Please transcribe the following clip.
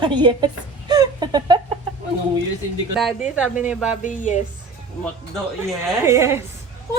Yes. Anong yes? Hindi ko Daddy, sabi ni Bobby, yes. McDo, yes? Yes.